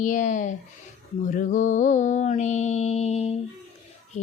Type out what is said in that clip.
முருகோனே.